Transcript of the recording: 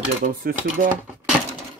Это все сюда.